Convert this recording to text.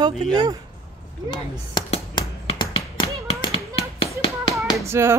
Helping you? Good job.